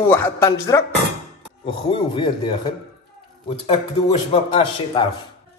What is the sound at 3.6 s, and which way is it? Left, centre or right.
A man's voice, centre.